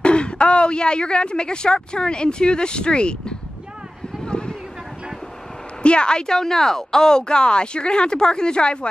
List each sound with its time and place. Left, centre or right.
0.0 s speech: left
4.3 s a sound: left
5.8 s speech: left